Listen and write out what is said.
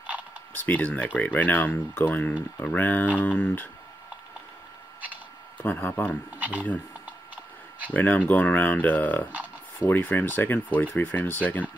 Speed isn't that great. Right now I'm going around... Come on, hop on him. What are you doing? Right now I'm going around 40 frames a second, 43 frames a second.